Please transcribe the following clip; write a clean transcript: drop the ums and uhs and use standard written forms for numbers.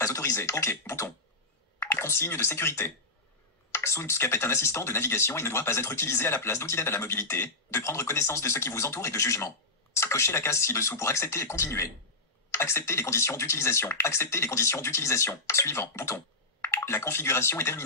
Pas autorisé. OK. Bouton. Consigne de sécurité. Soundscape est un assistant de navigation et ne doit pas être utilisé à la place d'outils d'aide à la mobilité, de prendre connaissance de ce qui vous entoure et de jugement. Cochez la case ci-dessous pour accepter et continuer. Accepter les conditions d'utilisation. Accepter les conditions d'utilisation. Suivant. Bouton. La configuration est terminée.